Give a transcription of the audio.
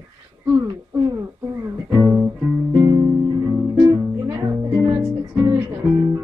Primero, déjame experimentar.